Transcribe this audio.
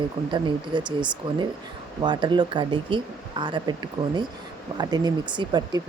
లేకుండా నీట్గా చేసుకొని వాటర్లో కడిగి ఆరబెట్టుకొని వాటిని మిక్సీ పట్టి.